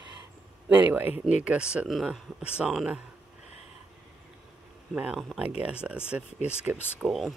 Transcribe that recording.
Anyway, you'd go sit in the sauna. Well, I guess that's if you skip school.